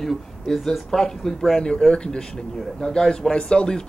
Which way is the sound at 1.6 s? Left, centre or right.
Centre.